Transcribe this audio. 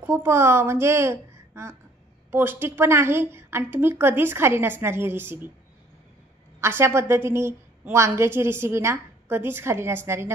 खूप म्हणजे पौष्टिक पण आहे आणि तुम्ही कधीच खाली नसणार ही रेसिपी. अशा पद्धतीने वांग्याची रेसिपी ना कधीच खाली नसणार.